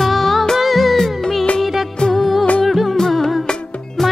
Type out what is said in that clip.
காவல் மீறக்கூடுமா?